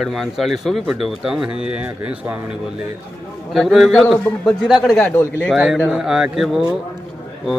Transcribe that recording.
मान 40 भी पड़ो बताऊं है ये यहाँ कहीं स्वामणी बोले। के बजीरा कड़ गया ढोल के लिए आके वो।